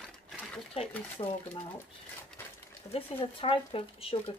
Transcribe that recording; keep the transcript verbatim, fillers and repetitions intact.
I'll just take this sorghum out. So this is a type of sugar.